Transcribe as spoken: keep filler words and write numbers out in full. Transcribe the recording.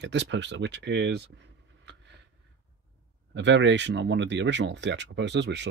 Get this poster, which is a variation on one of the original theatrical posters, which